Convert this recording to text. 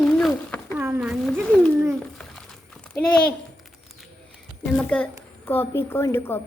തിന്നു. ആ മഞ്ച് തിന്ന്. പിന്നെ ദേ നമുക്ക് കോപ്പിക്കോ ഉണ്ട്.